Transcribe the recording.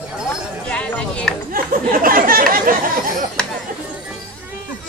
Yeah, and then you.